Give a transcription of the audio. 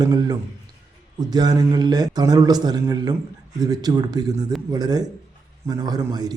ങ്ങളിലും ഉദ്യാനങ്ങളിലെ തണലുള്ള സ്ഥലങ്ങളിലും ഇത് വെച്ച് പിടിപ്പിക്കുന്നത് വളരെ മനോഹരമായിരിക്കും.